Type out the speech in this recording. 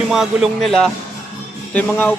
Yung mga gulong nila. Ito yung mga